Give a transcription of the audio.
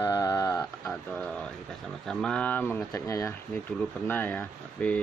Atau kita sama-sama mengeceknya ya. Ini dulu pernah ya, tapi